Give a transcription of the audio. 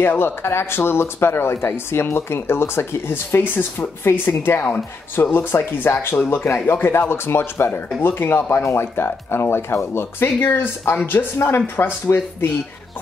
Yeah, look, that actually looks better like that. You see him looking, it looks like his face is facing down, so it looks like he's actually looking at you. Okay, that looks much better. Looking up, I don't like that. I don't like how it looks. Figures, I'm just not impressed with the